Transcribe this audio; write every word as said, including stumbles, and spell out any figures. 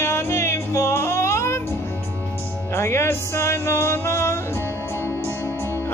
I guess I don't know.